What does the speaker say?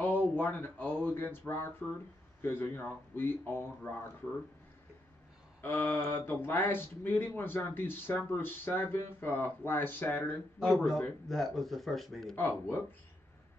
0-1-0 against Rockford because, you know, we own Rockford. The last meeting was on December 7th, last Saturday. We were there. That was the first meeting. Oh, whoops.